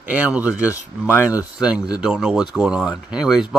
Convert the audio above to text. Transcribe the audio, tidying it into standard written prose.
Animals are just mindless things that don't know what's going on. Anyways, bye.